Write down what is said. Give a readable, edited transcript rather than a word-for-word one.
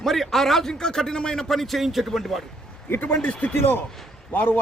మరి ఆ రాజు ఇంకా కఠినమైన పని చేయించేటువంటి వాడు. ఇటువంటి స్థితిలో వారు.